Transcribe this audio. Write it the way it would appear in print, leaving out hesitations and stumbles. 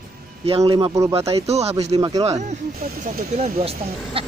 Yang 50 bata itu habis 5 kiloan? 1 kilo 2,5.